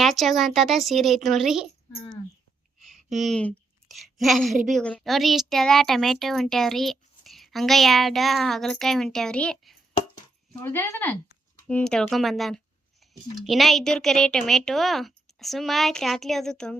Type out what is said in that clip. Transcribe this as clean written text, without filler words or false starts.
Match ಆಗುವಂತದ ಸೀರೆ ಐತ್ ನೋಡ್ರಿ. ಮ್ಯಾಲ ಅರ್ಬಿ ನೋಡ್ರಿ. ಇಷ್ಟೆಲ್ಲ ಟೊಮೆಟೊ ಹೊಂಟ್ಯಾವ್ರಿ. ಹಂಗ ಎರಡ ಹಾಗಲಕಾಯಿ ಹೊಂಟ್ಯಾವ್ರಿ. ತೊಳ್ಕೊಂಡ್ ಬಂದಾನ. ಇನ್ನ ಇದ್ದೂರ್ ಕರೆ ಟೊಮೆಟೊ ಸುಮ್ಮ ತ್ಯಾಟ್ಲಿ ಅದು.